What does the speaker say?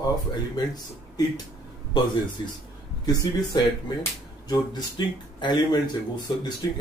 Of elements it possesses. किसी भी set में जो डिस्टिंक्ट एलिमेंट्स है, वो डिस्टिंक्ट।